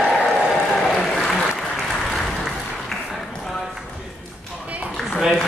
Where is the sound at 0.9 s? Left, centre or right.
Centre.